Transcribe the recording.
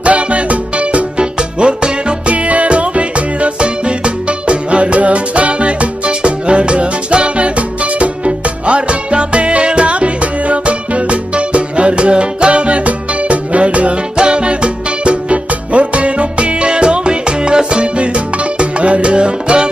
Arráncame, porque no quiero vida sin ti. Arráncame, arráncame, arráncame la vida, mujer. Arráncame, arráncame, porque no quiero vida sin ti. Arráncame.